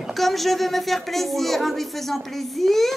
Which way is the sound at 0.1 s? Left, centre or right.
Centre.